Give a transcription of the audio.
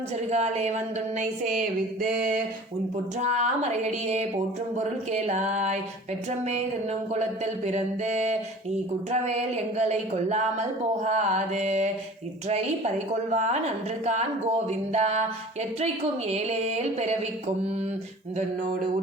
சிறுகாலே வந்துன்னை சேவித்து உன் புற்றாமரையடியே போற்றும் பொருள் கேளாய். பெற்றம்மே தின்னும் குலத்தில் பிறந்து நீ குற்றவேல் எங்களை கொல்லாமல் போகாது. இற்றை பறை கொள்வான் அன்று கான் கோவிந்தா எற்றைக்கும் ஏலேல் பிறவிக்கும். உந்தன்னோடு.